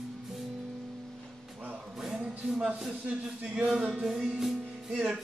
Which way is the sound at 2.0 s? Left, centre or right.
Centre.